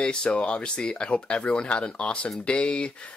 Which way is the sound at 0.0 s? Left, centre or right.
Centre.